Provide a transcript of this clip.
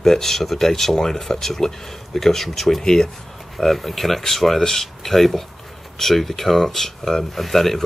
Bits of a data line effectively that goes from between here and connects via this cable to the cart, and then it